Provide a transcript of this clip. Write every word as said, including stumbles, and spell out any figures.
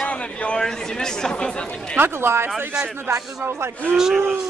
Of yours. Not gonna lie, I saw you guys in the back of the room. I was like,